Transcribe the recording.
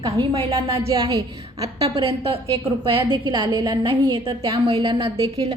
काही महिलांना जे आहे आत्तापर्यंत एक रुपया देखील आलेला नाही आहे, तर त्या महिलांना देखील.